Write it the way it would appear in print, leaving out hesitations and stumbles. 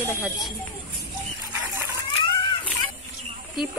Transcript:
দেখাচ্ছি। টিপ।